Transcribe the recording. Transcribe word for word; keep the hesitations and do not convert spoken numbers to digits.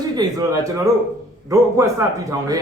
ရှိချိန်ဆိုတော့ကျွန်တော်တို့တို့အဖွဲ့စတည်ထောင်တဲ့။